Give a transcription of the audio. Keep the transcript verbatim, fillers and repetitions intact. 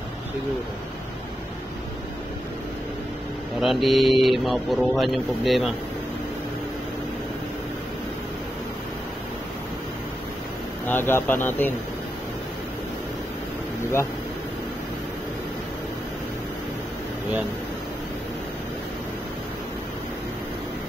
Siguro. Para hindi mapuruhan yung problema. Naagapan natin. Di ba? Ayan.